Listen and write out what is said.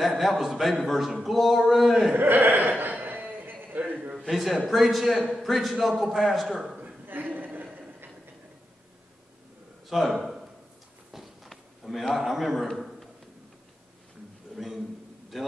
That was the baby version of glory. There you go. He said, preach it, Uncle Pastor. So, I mean, I remember, I mean,